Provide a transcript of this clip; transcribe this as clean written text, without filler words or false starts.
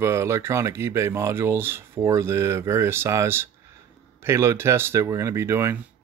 Electronic eBay modules for the various size payload tests that we're going to be doing.